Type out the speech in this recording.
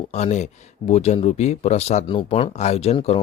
અને ભોજનરૂપી પ્રસાદનું પણ આયોજન કરવામાં.